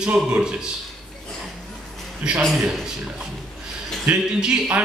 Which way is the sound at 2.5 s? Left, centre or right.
Centre.